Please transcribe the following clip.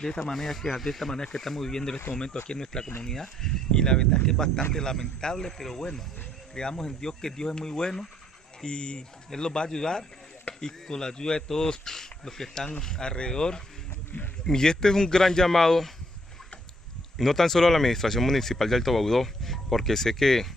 De esta manera que estamos viviendo en este momento aquí en nuestra comunidad, y la verdad es que es bastante lamentable, pero bueno, creamos en Dios, que Dios es muy bueno y Él los va a ayudar, y con la ayuda de todos los que están alrededor. Y este es un gran llamado, no tan solo a la administración municipal de Alto Baudó, porque sé que